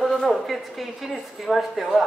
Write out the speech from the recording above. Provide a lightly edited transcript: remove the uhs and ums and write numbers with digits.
ほどの受付1につきましては、